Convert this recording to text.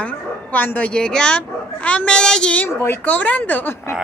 Cuando llegue a Medellín voy cobrando.